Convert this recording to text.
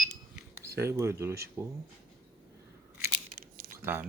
Save를 누르시고 그 다음에.